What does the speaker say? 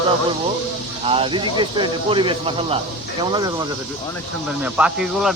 করবো। আর রিজিক রেস্টুরেন্টের পরিবেশ মাশাআল্লাহ কেমন লাগে তোমার কাছে? অনেক সুন্দর মিয়া, পাখিগুলো।